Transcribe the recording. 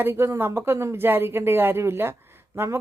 നമുക്കൊന്നും വിചാരിക്കേണ്ട കാര്യമില്ല. നമുക്ക്.